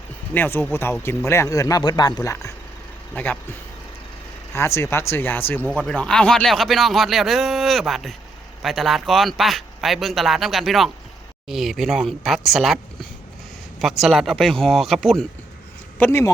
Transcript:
แนวสู่ผู้เฒ่ากินมื้อแลง เอิ้นมาเบิดบ้านพุ้นละนะครับ หาซื้อผักซื้อหญ้าซื้อหมูก่อนพี่น้อง อ้าว ฮอดแล้วครับพี่น้อง ฮอดแล้วเด้อบาดนี้ ไปตลาดก่อน ไปเบิ่งตลาดนำกันพี่น้อง นี่พี่น้อง ผักสลัด ผักสลัดเอาไปห่อข้าวปุ้น เพิ่นมีหม่อง